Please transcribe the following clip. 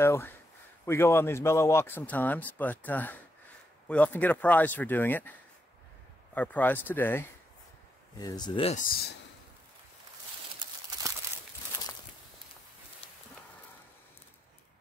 So we go on these mellow walks sometimes, but we often get a prize for doing it. Our prize today is this.